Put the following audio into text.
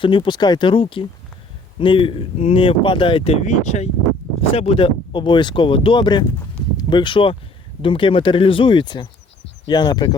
Не опускайте руки, не впадайте в відчай, все буде обов'язково добре. Бо якщо думки матеріалізуються, я, наприклад,